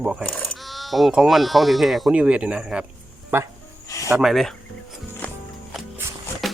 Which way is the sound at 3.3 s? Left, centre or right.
Right.